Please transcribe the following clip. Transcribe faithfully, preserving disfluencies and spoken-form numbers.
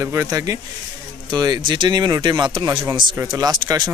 করে থাকি। তো যেটা নেবেন ওটাই মাত্র নয়শো পঞ্চাশ করে। তো লাস্ট কালেকশন।